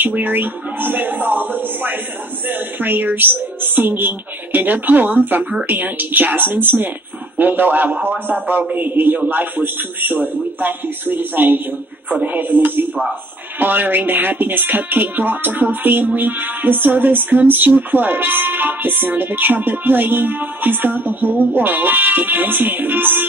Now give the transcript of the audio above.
Sanctuary, prayers, singing, and a poem from her aunt, Jasmine Smith. And though our hearts are broken and your life was too short, we thank you, sweetest angel, for the happiness you brought. Honoring the happiness Cupcake brought to her family, the service comes to a close. The sound of a trumpet playing, he's got the whole world in his hands.